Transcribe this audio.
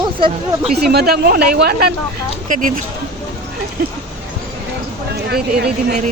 Si Madam, oh, naiwanan. Ka dito. Ready, ready, ready.